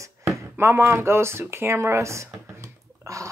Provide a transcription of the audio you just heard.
My mom goes through cameras.